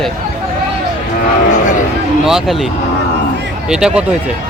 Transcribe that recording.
নোয়াখালী। এটা কত হয়েছে?